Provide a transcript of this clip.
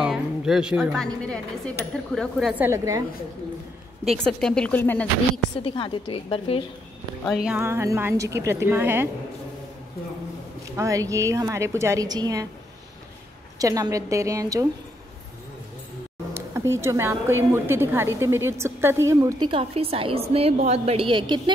जय श्री और पानी में रहने से पत्थर खुरा खुरा सा लग रहा है, देख सकते हैं। बिल्कुल मैं नज़दीक से दिखा देती हूँ एक बार फिर। और यहाँ हनुमान जी की प्रतिमा है और ये हमारे पुजारी जी हैं, चरणामृत दे रहे हैं। जो अभी जो मैं आपको ये मूर्ति दिखा रही थी, मेरी उत्सुकता थी, ये मूर्ति काफ़ी साइज़ में बहुत बड़ी है। कितने